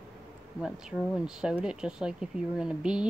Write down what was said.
Went through and sewed it just like if you were going to bead.